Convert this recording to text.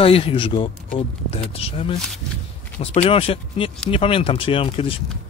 Już go odedrzemy. No spodziewam się, nie pamiętam, czy ja ją kiedyś.